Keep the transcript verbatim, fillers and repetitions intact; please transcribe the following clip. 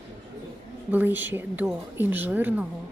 Ближче до інжирного.